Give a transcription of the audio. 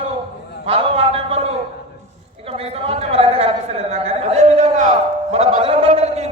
10వ ward number, ఇంకా మిగతా వార్డు నెంబర్ అయితే కనిపిస్తలేదు నాకు. కానీ అదే విధంగా మన భజన మండలికి.